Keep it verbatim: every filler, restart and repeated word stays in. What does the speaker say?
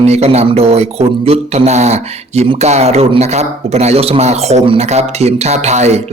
นี้ก็นำโดยคุณยุทธนาหยิมการุณนะครับ อุปนายกสมาคมนะครับ ทีมชาติไทย